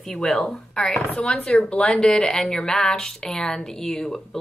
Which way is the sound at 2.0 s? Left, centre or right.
Centre.